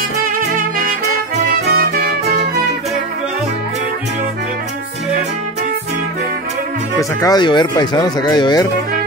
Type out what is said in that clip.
Pues acaba de llover, paisanos, acaba de llover.